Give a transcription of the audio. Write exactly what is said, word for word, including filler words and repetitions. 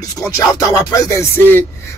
This country after our president say.